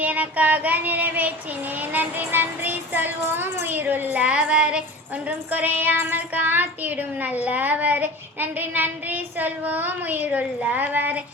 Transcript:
எனக்காக நிறைவேற்றினே. நன்றி நன்றி சொல்வோம் உயிருள்ளவரை, ஒன்றும் குறையாமல் காத்திடும் நல்லவரே. நன்றி நன்றி சொல்வோம் உயிருள்ளவரை.